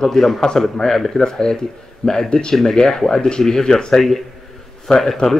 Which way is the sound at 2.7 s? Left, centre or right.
Centre.